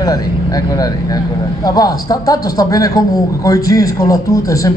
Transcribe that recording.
Eccola lì, eccola lì, eccola lì. Ah, basta, tanto sta bene comunque, con i jeans, con la tuta, è sempre.